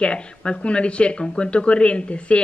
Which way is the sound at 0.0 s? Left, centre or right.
Left.